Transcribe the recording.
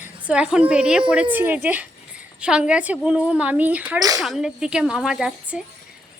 So এখন বেরিয়ে পড়েছি, এই যে সঙ্গে আছে বুনু, মামি, আরও সামনের দিকে মামা যাচ্ছে।